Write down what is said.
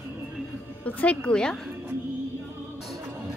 우체국이야?